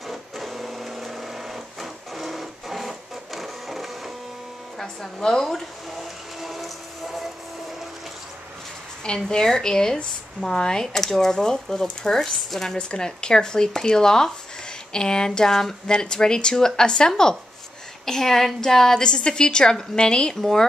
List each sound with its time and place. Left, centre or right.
0.1 s printer: centre
4.7 s speech: centre
5.9 s train: centre
9.0 s a woman's voice: centre